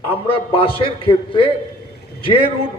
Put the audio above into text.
আমরা বাসের ক্ষেত্রে যে রুট।